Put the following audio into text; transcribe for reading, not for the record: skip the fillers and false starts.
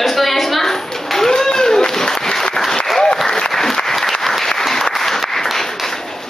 ろしくお願いします。